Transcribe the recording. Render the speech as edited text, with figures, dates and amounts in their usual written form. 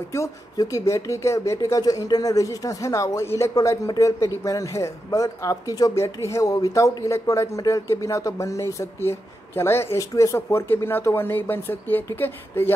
क्यों? क्योंकि बैटरी का जो इंटरनल रेजिस्टेंस है ना वो इलेक्ट्रोलाइट मटेरियल पे डिपेंडेंट है, बट आपकी जो बैटरी है वो without electrolyte material के बिना तो बन नहीं सकती है। क्या लाया, H2SO4 के बिना तो वह नहीं बन सकती है, ठीक है। तो।